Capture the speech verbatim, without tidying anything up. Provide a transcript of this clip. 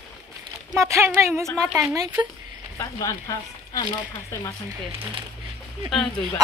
Ma thang nai mus ma tang nai phu. Pas ban first ah no first time ma thang te. Ta dui.